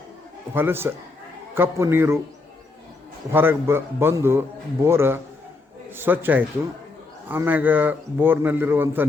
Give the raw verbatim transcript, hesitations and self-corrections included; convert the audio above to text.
ಹೊಲಸು ಕಪ್ಪು ನೀರು ಹೊರಗೆ ಬಂದು ಬೋರ ಸ್ವಚ್ಛ ಆಯಿತು. ಆಮ್ಯಾಗ ಬೋರ್ನಲ್ಲಿರುವಂಥ.